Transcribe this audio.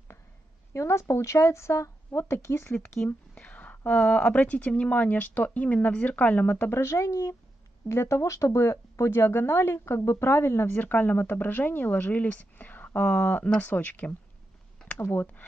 И у нас получаются вот такие следки. Обратите внимание, что именно в зеркальном отображении, для того, чтобы по диагонали как бы правильно в зеркальном отображении ложились носочки. Вот.